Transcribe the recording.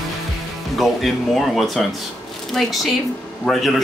Go in more in what sense? Like shave. Regular.